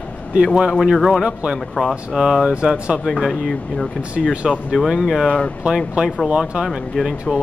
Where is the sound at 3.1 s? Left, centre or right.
Centre.